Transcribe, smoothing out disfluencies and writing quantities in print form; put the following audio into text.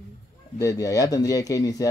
Desde allá tendría que iniciar.